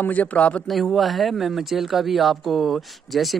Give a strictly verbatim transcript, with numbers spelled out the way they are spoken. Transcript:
मुझे प्राप्त नहीं हुआ है। मैं मचेल का भी आपको जैसे।